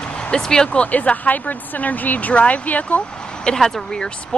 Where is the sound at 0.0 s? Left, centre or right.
Centre.